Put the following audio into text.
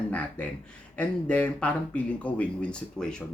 Natin. And then, parang feeling ko win-win situation.